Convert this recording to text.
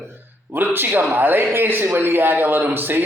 விருச்சிகம், அலைபேசி வழியாக வரும் செய்தி.